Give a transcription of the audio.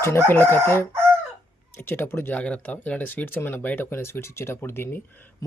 చిన్నపిల్లలకైతే ఇచ్చేటప్పుడు జాగ్రత్త. ఇలాంటి స్వీట్స్ ఏమైనా బయట కొన్ని స్వీట్స్ ఇచ్చేటప్పుడు దీన్ని.